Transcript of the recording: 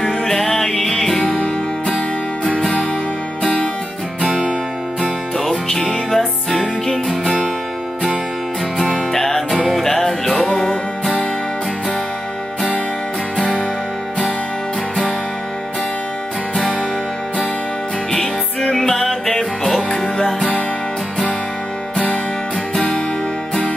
くらい時は過ぎたのだろう。いつまで僕は。